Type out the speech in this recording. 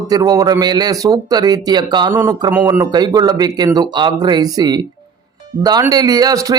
ಮಾಡುತ್ತಿರುವವರ ಮೇಲೆ ಸೂಕ್ತ ರೀತಿಯ ಕಾನೂನು ಕ್ರಮವನ್ನು ಕೈಗೊಳ್ಳಬೇಕೆಂದು ಆಗ್ರಹಿಸಿ ದಾಂಡೇಲಿಯ ಶ್ರೀ.